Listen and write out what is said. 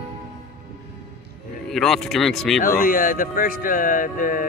You don't have to convince me, bro. The first, the